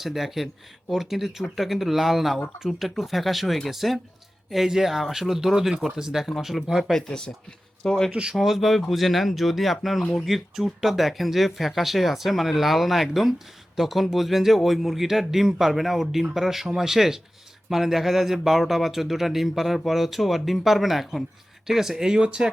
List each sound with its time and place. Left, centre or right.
0.0 s speech: centre
6.7 s speech: centre
7.8 s speech: centre
8.1 s speech: centre
8.4 s speech: centre